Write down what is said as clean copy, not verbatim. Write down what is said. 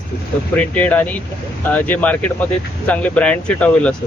तर प्रिंटेड आणि जे मार्केटमध्ये चांगले ब्रँडचे टॉवेल असतात.